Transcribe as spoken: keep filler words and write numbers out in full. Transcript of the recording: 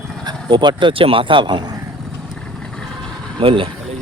ওপারটা হচ্ছে মাথা ভাঙা, বুঝলে?